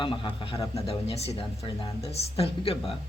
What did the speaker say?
Makakaharap na daw niya si Dan Fernandez. Talaga ba?